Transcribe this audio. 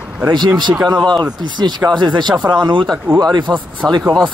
Režim šikanoval písničkáře ze Šafránu, tak u Arifa Salichova.